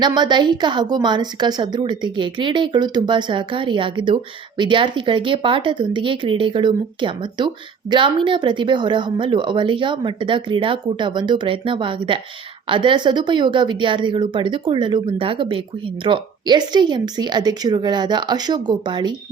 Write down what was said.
ನಮ್ಮ ದೈಹಿಕ ಹಾಗೂ ಮಾನಸಿಕ ಸದೃಢತೆಗೆ ಕ್ರೀಡೆಗಳು ತುಂಬಾ ಸಹಕಾರಿಯಾಗಿದ್ದು, ವಿದ್ಯಾರ್ಥಿಗಳಿಗೆ ಪಾಠದೊಂದಿಗೆ ಕ್ರೀಡೆಗಳು ಮುಖ್ಯ ಮತ್ತು ಗ್ರಾಮೀಣ ಪ್ರತಿಭೆ ಹೊರಹೊಮ್ಮಲು ವಲಯ ಮಟ್ಟದ ಕ್ರೀಡಾಕೂಟ ಒಂದು ಪ್ರಯತ್ನವಾಗಿದೆ. ಅದರ ಸದುಪಯೋಗ ವಿದ್ಯಾರ್ಥಿಗಳು ಪಡೆದುಕೊಳ್ಳಲು ಮುಂದಾಗಬೇಕು ಎಂದರು. ಎಸ್ಡಿಎಂಸಿ ಅಧ್ಯಕ್ಷರುಗಳಾದ ಅಶೋಕ್ ಗೋಪಾಳಿ.